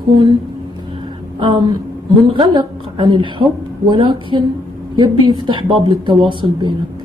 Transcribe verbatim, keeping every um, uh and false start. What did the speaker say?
يكون منغلق عن الحب، ولكن يبي يفتح باب للتواصل بينك.